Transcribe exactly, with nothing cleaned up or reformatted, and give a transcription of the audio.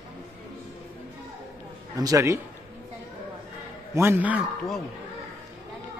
I'm sorry? One month. Wow.